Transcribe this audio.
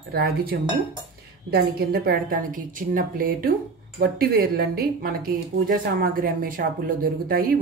రాగి చెంబు, దాని కింద పెడతానికి చిన్న ప్లేటు, వట్టి వేర్లండి మనకి పూజా సామాగ్రి అమ్మే షాపుల్లో దొరుకుతాయి.